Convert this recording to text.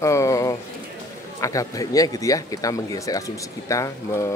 ada baiknya gitu ya kita menggeser asumsi kita,